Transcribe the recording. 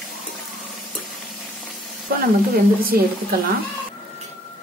இப்போ நமக்கு வெந்துருச்சு, எடுத்துக்கலாம்.